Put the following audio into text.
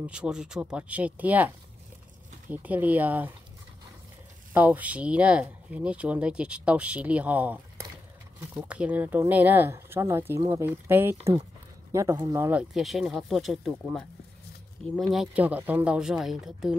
Chua chua bỏ chết thia thì thế li tàu xí nè, nên chuột đấy chỉ tàu xí li họ cũng khi lên chỗ này nè, cho nó chỉ mua về bê tù nhớ đồ nó lợi chia sẻ họ tua chơi tù của mà đi mua nhai cho cả tông đầu rồi thứ tư.